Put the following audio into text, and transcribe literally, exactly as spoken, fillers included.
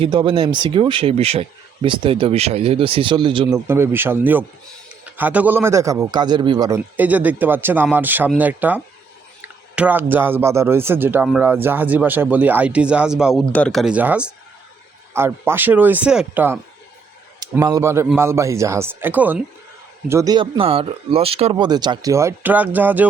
লিখিত হবে না এমসিকিউ, সেই বিষয় বিস্তারিত বিষয়। যেহেতু ছিচল্লিশ জন লোক নেবে, বিশাল নিয়োগ। হাতে কলমে দেখাবো কাজের বিবরণ। এই যে দেখতে পাচ্ছেন, আমার সামনে একটা ট্রাক জাহাজ বাঁধা রয়েছে, যেটা আমরা জাহাজি ভাষায় বলি IT জাহাজ বা উদ্ধারকারী জাহাজ। আর পাশে রয়েছে একটা মালবার মালবাহী জাহাজ। এখন যদি আপনার লস্কর পদে চাকরি হয়, ট্রাক জাহাজেও।